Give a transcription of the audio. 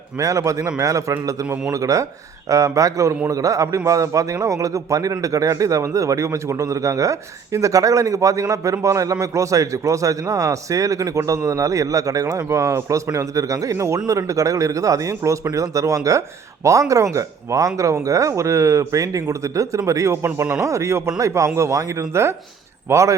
மேலே பார்த்தீங்கன்னா மேலே ஃப்ரண்டில் திரும்ப 3 கடை, பேக்கில் ஒரு 3 கடை அப்படின்னு பார்த்தீங்கன்னா உங்களுக்கு 12 கடையாட்டி இதை வந்து வடிவமைச்சு கொண்டு வந்திருக்காங்க. இந்த கடைகளை நீங்கள் பார்த்தீங்கன்னா பெரும்பாலும் எல்லாமே க்ளோஸ் ஆகிடுச்சு. க்ளோஸ் ஆயிடுச்சுன்னா சேலுக்குன்னு கொண்டு வந்ததுனால எல்லா கடைகளும் இப்போ க்ளோஸ் பண்ணி வந்துட்டு இருக்காங்க. இன்னும் 1-2 கடைகள் இருக்குது, அதையும் க்ளோஸ் பண்ணி தான் தருவாங்க. வாங்குறவங்க ஒரு பெயிண்டிங் கொடுத்துட்டு திரும்ப ரீஓப்பன் பண்ணணும். ரீஓப்பன்னா இப்போ அவங்க வாங்கிட்டு இருந்த வாடகை.